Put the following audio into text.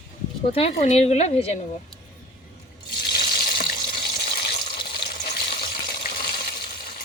প্রথমে পনিরগুলো ভেজে নেব।